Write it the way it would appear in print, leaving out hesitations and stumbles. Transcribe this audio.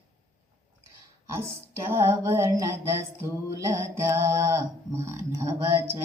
ಅಷ್ಟವರ್ಣದ ಸ್ಥೂಲದ ಮಾನವ.